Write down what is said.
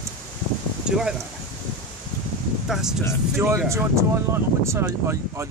Do you like that? That's just vinegar. Do I like? I wouldn't say I